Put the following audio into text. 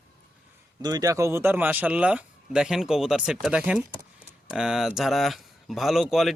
দুইটা কবুতর মাশাল্লাহ। দেখেন কবুতর সেটটা দেখেন। যারা ভালো কোয়ালিটি।